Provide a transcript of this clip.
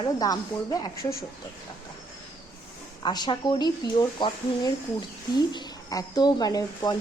দাম পড়বে 170 টাকা। আশা করি পিওর কটনের কুর্তি এত মানে।